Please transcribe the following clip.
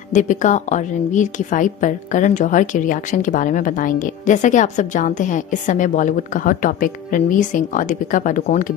दीपिका और रणवीर की फाइट पर करण जौहर के रिएक्शन के बारे में बताएंगे। जैसा कि आप सब जानते हैं, इस समय बॉलीवुड का हॉट टॉपिक रणवीर सिंह और दीपिका पादुकोण के।